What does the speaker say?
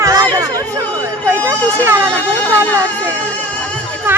আলাদা, তো এটা খুশি আলাদা, বহুত ভালো লাগছে।